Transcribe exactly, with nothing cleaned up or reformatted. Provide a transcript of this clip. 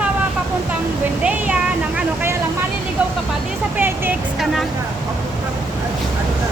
Papuntang Buendia, ng ano, kaya lang maliligaw ka pa. Di sa P I T X ka na. Papuntang, ano na.